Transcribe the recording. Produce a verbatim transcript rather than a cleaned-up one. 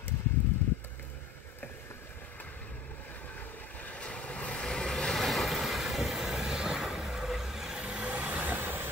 (no speech)